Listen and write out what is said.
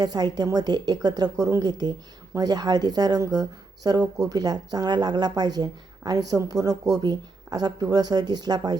साहित्यामध्ये एकत्र करून घेते. म्हणजे हळदीचा रंग सर्व कोबीला चांगला लागला पाहिजे आणि संपूर्ण कोबी असा पिवळसर दिसला पाहिजे.